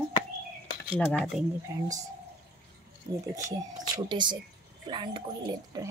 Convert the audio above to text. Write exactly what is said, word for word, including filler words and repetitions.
लगा देंगे फ्रेंड्स। ये देखिए छोटे से प्लांट को ही लेते हैं।